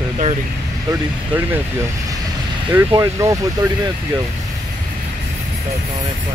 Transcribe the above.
30. 30 minutes ago. They reported Northwood 30 minutes ago. So it's on its way.